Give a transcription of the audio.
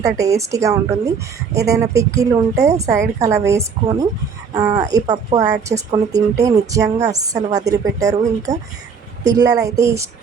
టేస్టీగా ఉంటుంది. ఏదైనా పికిల్ ఉంటే సైడ్కి అలా వేసుకొని ఈ పప్పు యాడ్ చేసుకొని తింటే నిజంగా అస్సలు వదిలిపెట్టరు. ఇంకా పిల్లలైతే.